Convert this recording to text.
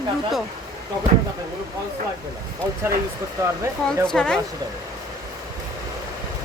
দ্রুত। টমেটোর কাতান, কোনো ফলস লাগবে না, ফলস ছাড়া ইউজ করতে পারবে। এটাও ফলস ছাড়াই? 80 টাকা।